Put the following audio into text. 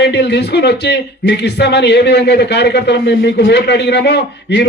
గ్యారంటీలు తీసుకొని వచ్చి మీకు ఇస్తామని ఏ విధంగా అయితే కార్యకర్తలు మేము మీకు ఓట్లు అడిగినామో ఈ.